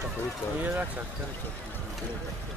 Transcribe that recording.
Nije daksa.